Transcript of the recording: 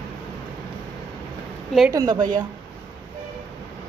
Late ఉందా భయ్యా?